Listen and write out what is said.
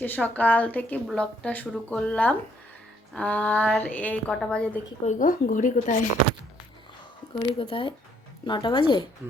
সকাল থেকে ব্লগটা শুরু করলাম। আর এই কটা বাজে দেখি, কই গো ঘড়ি কোথায়, ঘড়ি কোথায়? 9টা বাজে।